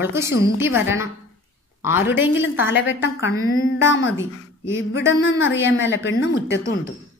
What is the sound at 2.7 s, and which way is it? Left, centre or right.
A woman's voice, left.